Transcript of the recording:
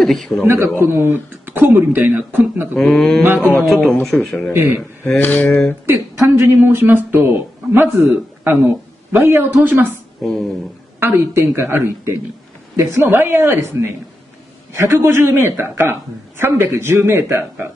て聞くな。なんかこの、コウモリみたいな、なんかこう、マークの。ちょっと面白いですよね。へえ。で、単純に申しますと、まず、ワイヤーを通します。ある一点からある一点に。で、そのワイヤーがですね、150メーターか、310メーターか。